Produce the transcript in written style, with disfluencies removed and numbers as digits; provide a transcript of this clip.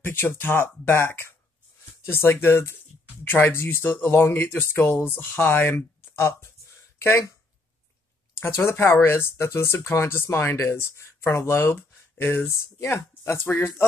Picture the top back. Just like the tribes used to elongate their skulls high and up. Okay? That's where the power is. That's where the subconscious mind is. Frontal lobe is, yeah, that's where your